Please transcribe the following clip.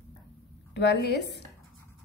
12 is